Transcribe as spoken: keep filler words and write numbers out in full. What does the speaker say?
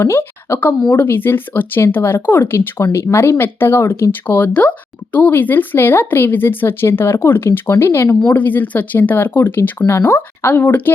ఒక మూడు విజిల్స్ వచ్చేంత వరకు ఉడికించుకోండి. మరీ మెత్తగా ఉడికించుకోవద్దు. టూ విజిల్స్ లేదా త్రీ విజిల్స్ వచ్చేంత వరకు ఉడికించుకోండి. నేను మూడు విజిల్స్ వచ్చేంత వరకు ఉడికించుకున్నాను. అవి ఉడికే.